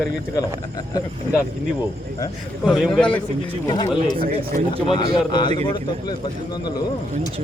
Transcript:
కరిగించగలం, ఇంకా కింది పోవు. మేము కరిగిస్తే కింది పోవు. మళ్ళీ ముఖ్యమంత్రి గారితో అది కూడా తప్పులేదు, 1800.